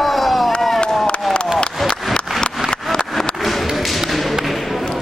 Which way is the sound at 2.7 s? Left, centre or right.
Centre.